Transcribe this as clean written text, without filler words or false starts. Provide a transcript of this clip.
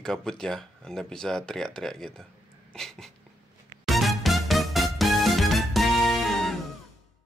Gabut ya, Anda bisa teriak-teriak gitu.